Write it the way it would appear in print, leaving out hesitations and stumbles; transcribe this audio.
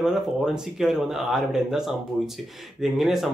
ഫോറൻസിക്കാർ വന്ന് ആരെവിടെ എന്താ സംഭവിച്ച്, ഇതെങ്ങനെ.